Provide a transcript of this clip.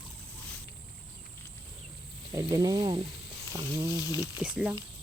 Pwede na yan. Isang bigkis lang.